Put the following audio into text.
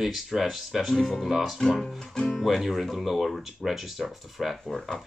Big stretch, especially for the last one, when you're in the lower register of the fretboard up.